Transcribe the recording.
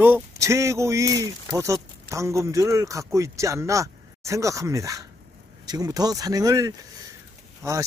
최고의 버섯 담금주를 갖고 있지 않나 생각합니다. 지금부터 산행을